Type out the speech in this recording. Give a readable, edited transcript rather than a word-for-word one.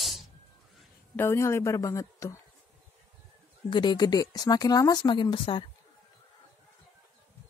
Daunnya lebar banget tuh. Gede-gede, semakin lama semakin besar.